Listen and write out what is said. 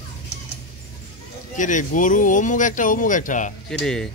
কে রে গরু অমুক একটা অমুক একটা। কে রে?